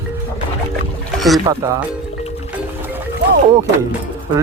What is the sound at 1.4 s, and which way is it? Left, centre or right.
Speech, centre.